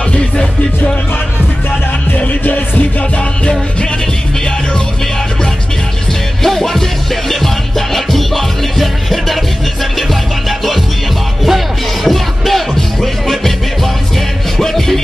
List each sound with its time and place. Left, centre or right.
2.4 s music: left
6.4 s music: centre
11.4 s music: centre
14.6 s music: centre